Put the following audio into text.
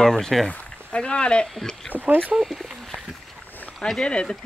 Whoever's here. I got it. The boys won't. I did it.